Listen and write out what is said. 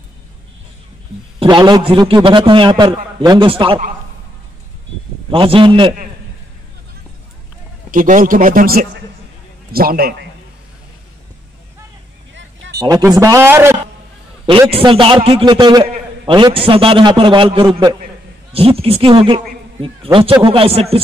फिलहाल 1-0 की बढ़त है यहाँ पर यंग स्टार राजन के गोल के माध्यम से जाने। हालांकि इस बार एक सरदार किक लेते हुए और एक सरदार यहाँ पर बॉल के रूप में। जीत किसकी होगी, रोचक होगा इस।